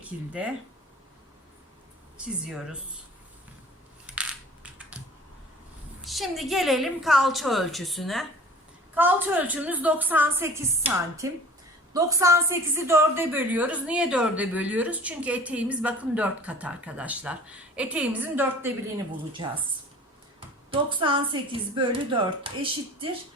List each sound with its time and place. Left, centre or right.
0.0 s a woman's voice: centre
2.1 s a woman's voice: centre
4.0 s crushing: centre
6.1 s a woman's voice: centre
20.7 s speech: centre